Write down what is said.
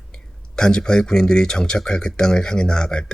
단지파의 군인들이 정착할 그 땅을 향해 나아갈 때.